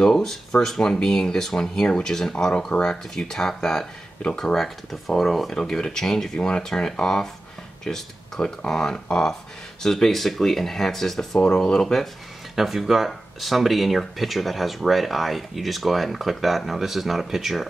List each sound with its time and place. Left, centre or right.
0.0 s speech: centre
12.5 s speech: centre